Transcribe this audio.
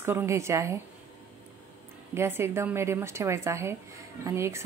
करून घ्यायचे आहे. गॅस एकदम मिडियमच ठेवायचा आहे आणि एक.